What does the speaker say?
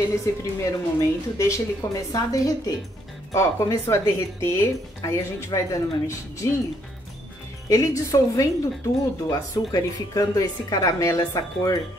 Nesse primeiro momento, deixa ele começar a derreter. Ó, começou a derreter, aí a gente vai dando uma mexidinha. Ele dissolvendo tudo, o açúcar, e ficando esse caramelo, essa cor.